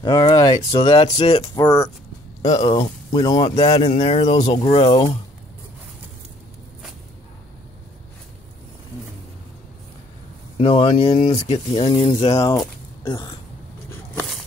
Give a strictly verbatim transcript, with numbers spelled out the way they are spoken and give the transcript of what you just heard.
All right, so that's it for, uh-oh, we don't want that in there. Those will grow. No onions. Get the onions out. Ugh.